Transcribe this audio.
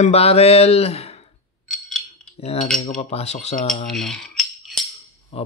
Barrel. Yan natin kung papasok sa ano.